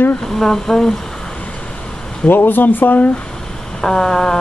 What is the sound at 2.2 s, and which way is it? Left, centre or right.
Speech, left.